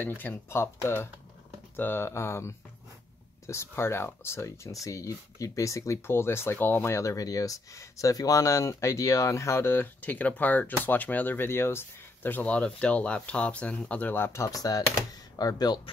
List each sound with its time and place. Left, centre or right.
0.2 s speech: left
14.5 s speech: left
15.3 s speech: left